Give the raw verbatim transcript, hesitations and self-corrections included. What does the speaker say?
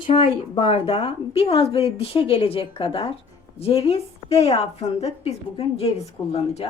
Çay bardağı biraz böyle dişe gelecek kadar ceviz veya fındık. Biz bugün ceviz kullanacağız.